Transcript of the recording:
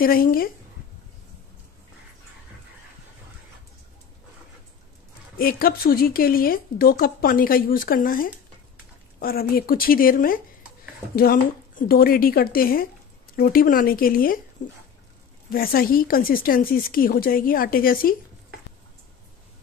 रहेंगे। 1 कप सूजी के लिए 2 कप पानी का यूज़ करना है। और अब ये कुछ ही देर में जो हम डो रेडी करते हैं रोटी बनाने के लिए, वैसा ही कंसिस्टेंसी इसकी हो जाएगी, आटे जैसी।